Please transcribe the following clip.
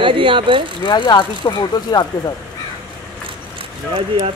जी यहाँ पे। नेहा जी, आशीष को फोटो चाहिए आपके साथ। नेहा जी यहाँ।